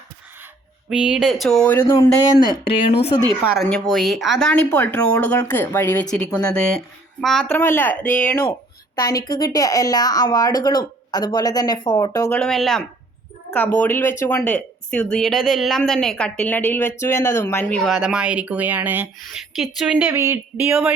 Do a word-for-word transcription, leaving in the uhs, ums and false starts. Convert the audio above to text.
വീട് ചോരുന്നുണ്ട് എന്ന് രേണു സുധി പറഞ്ഞു പോയി. അതാണിപ്പോൾ ട്രോളുകൾക്ക് വഴിവെച്ചിരിക്കുന്നത്. മാത്രമല്ല, രേണു തനിക്ക് കിട്ടിയ എല്ലാ അവാർഡുകളും അതുപോലെ തന്നെ ഫോട്ടോകളുമെല്ലാം കബോർഡിൽ വെച്ചുകൊണ്ട് സുധിയുടേതെല്ലാം തന്നെ കട്ടിലിനടിയിൽ വെച്ചു എന്നതും വൻ വിവാദമായിരിക്കുകയാണ്. കിച്ചുവിന്റെ വീഡിയോ വഴി.